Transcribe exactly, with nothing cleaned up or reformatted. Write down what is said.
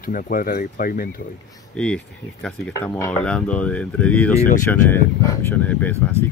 Una cuadra de pavimento hoy. Y es casi que estamos hablando de entre diez y doce millones, millones de pesos. Así.